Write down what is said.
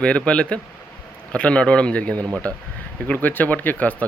1000 రూపాయలు అయితే అట్లా నడవడం జరిగిందనమాట. ఇక్కడికి వచ్చేపటికి కాస్త.